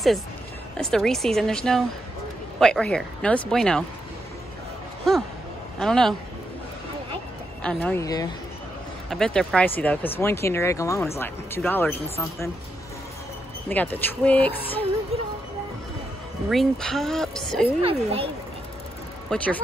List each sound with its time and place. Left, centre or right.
0.7 s a woman's voice: centre
5.8 s a woman's voice: centre
7.6 s speech: centre
9.1 s speech: centre
13.7 s speech: centre
16.4 s a woman's voice: centre
17.8 s a woman's voice: right
19.2 s speech: centre